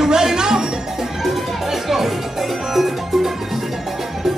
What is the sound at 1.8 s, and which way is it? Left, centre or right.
Music, centre.